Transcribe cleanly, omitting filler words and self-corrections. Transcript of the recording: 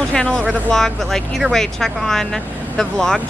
Channel or the vlog, but like either way, check on the vlog.